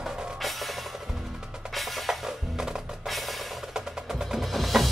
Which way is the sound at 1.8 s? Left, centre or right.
Centre.